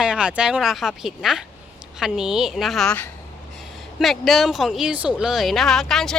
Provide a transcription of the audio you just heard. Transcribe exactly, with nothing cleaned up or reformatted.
ค่ะ แจ้งราคาผิดนะ คันนี้นะคะ แม็กเดิมของอีซูซุเลยนะคะ การใช้